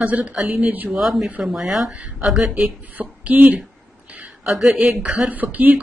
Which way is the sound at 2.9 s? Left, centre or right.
Right.